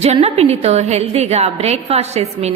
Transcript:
జొన్న పిండితో హెల్తీగా బ్రేక్ఫాస్ట్ రెసిపీని.